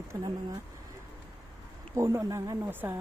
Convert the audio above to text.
Ito na mga puno ng ano sa.